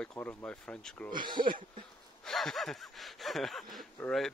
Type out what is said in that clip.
Like one of my French girls. Right.